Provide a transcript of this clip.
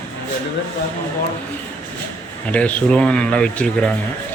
நிறைய சுருவம் நல்லா வச்சுருக்குறாங்க.